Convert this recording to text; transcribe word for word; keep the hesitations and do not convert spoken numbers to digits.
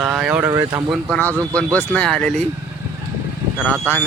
एवढा वेळ थांबून पण अजून पण बस नाही आलेली. तर आता आम्ही.